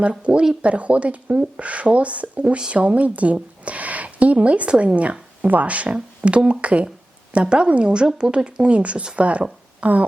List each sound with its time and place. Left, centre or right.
0.0 s speech: right